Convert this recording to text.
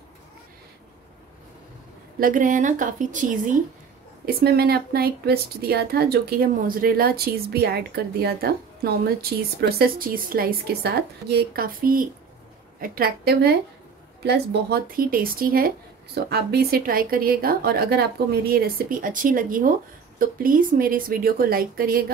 लग रहे हैं ना काफ़ी चीज़ी। इसमें मैंने अपना एक ट्विस्ट दिया था जो कि है मोज़रेला चीज़ भी ऐड कर दिया था normal cheese process cheese slice के साथ। ये काफ़ी अट्रैक्टिव है प्लस बहुत ही टेस्टी है। सो आप भी इसे ट्राई करिएगा और अगर आपको मेरी ये रेसिपी अच्छी लगी हो तो प्लीज़ मेरे इस वीडियो को लाइक करिएगा।